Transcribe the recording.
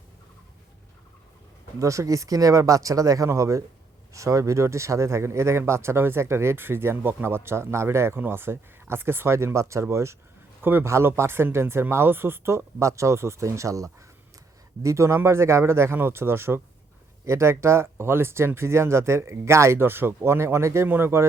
দর্শক, স্ক্রিনে এবার বাচ্চাটা দেখানো হবে, সবাই ভিডিওটির সাথে থাকেন। এ দেখেন বাচ্চাটা হয়েছে একটা রেড ফ্রিজিয়ান বকনা বাচ্চা, নাভিটা এখনও আছে। আজকে 6 দিন বাচ্চার বয়স, খুবই ভালো পার্সেন্টেন্সের, মাও সুস্থ বাচ্চাও সুস্থ ইনশাল্লাহ। দ্বিতীয় নাম্বার যে গাভীটা দেখানো হচ্ছে দর্শক, এটা একটা হলস্টেইন ফ্রিজিয়ান জাতের গাই। দর্শক, অনেকেই মনে করে।